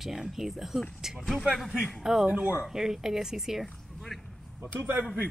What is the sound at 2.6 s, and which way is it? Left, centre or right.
A woman's voice, centre.